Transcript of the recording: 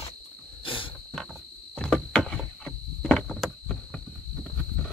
(no speech)